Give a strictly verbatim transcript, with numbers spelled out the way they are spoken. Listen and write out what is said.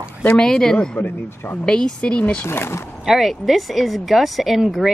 They're made in good, but it needs chocolate. Bay City, Michigan. All right, this is Gus and Greg.